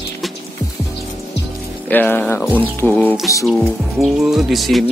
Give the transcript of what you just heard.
Ya, untuk suhu di sini.